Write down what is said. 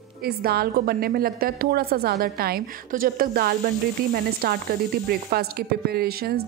इस दाल को बनने में लगता है थोड़ा सा ज़्यादा टाइम, तो जब तक दाल बन रही थी मैंने स्टार्ट कर दी थी ब्रेकफास्ट की प्रिपरेशंस।